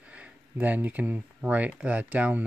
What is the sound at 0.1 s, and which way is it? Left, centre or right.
Speech, centre.